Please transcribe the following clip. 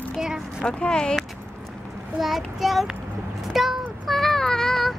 Yeah. Okay. Let's go.